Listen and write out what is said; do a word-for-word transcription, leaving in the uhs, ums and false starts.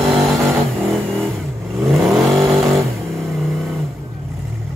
(no speech)